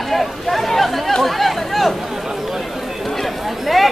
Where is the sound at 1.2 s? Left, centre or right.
Centre.